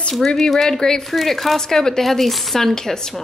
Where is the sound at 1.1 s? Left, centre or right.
Centre.